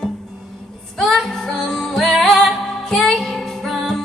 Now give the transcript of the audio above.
It's far from where I came from.